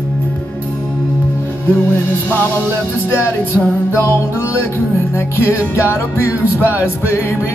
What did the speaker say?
That when his mama left, his daddy turned on to liquor, and that kid got abused by his baby.